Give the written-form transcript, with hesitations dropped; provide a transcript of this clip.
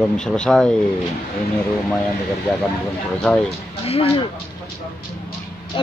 Belum selesai. Ini rumah yang dikerjakan belum selesai.